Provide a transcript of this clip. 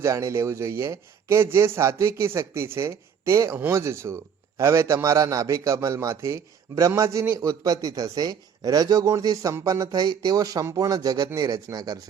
જાણી લેવું જોઈએ કે જે સાત્વિકી શક્તિ છે તે હું જ છું. હવે તમારા નાભિકમલમાંથી બ્રહ્માજીની ઉત્પત્તિ થશે. રજોગુણથી સંપન્ન થઈ તેઓ સંપૂર્ણ જગતની રચના કરશે.